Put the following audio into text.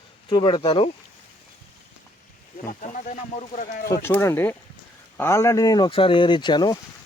చూపెడతాను. సో చూడండి, ఆల్రెడీ నేను ఒకసారి ఏరిచ్చాను.